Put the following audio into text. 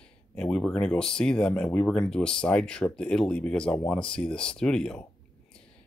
And we were going to go see them, and we were going to do a side trip to Italy because I want to see the studio.